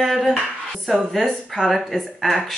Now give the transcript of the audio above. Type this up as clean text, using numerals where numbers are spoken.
So this product is